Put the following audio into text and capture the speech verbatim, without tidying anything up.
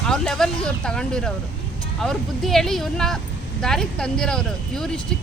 ಅವ್ರ ಲೆವೆಲ್ಗೆ ಇವ್ರು ತಗೊಂಡಿರೋರು, ಅವ್ರ ಬುದ್ಧಿ ಹೇಳಿ ಇವ್ರನ್ನ ದಾರಿಗೆ ತಂದಿರೋರು. ಇವ್ರು ಇಷ್ಟಕ್ಕೆ.